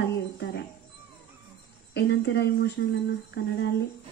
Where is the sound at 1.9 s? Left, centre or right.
Left.